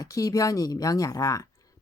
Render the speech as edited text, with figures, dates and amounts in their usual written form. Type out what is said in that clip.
기변이 명야라.